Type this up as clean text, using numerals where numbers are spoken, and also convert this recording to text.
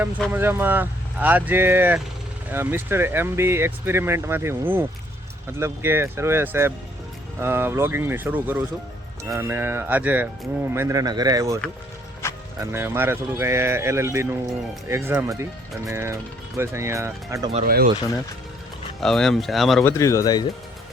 કેમ છો, મજામાં? આજે મિસ્ટર એમબી એક્સપેરિમેન્ટમાંથી હું, મતલબ કે સર્વે સાહેબ, વ્લોગિંગની શરૂ કરું છું અને આજે હું મહેન્દ્રના ઘરે આવ્યો છું અને મારે થોડુંક અહીંયા એલએલબીનું એક્ઝામ હતી અને બસ અહીંયા આંટો મારવા આવ્યો છું ને હવે એમ છે. આ મારો ભત્રીજો થાય છે.